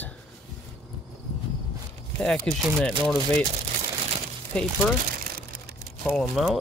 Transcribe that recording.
Packaged in that Nortivate paper. Pull them out.